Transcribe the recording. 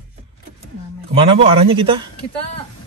Kemana, Bo, arahnya kita? Kita.